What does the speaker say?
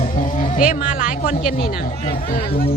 เอ๊ะ มาหลายคนกินนี่นะ